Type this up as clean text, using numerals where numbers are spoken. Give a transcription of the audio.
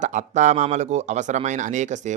అత్తామామలకు అవసరమైన అనేక సేవలు.